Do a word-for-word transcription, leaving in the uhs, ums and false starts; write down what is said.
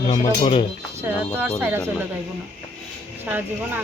Number পরে? সে তো আর সাইরা চলে যাইব না সারা জীবন।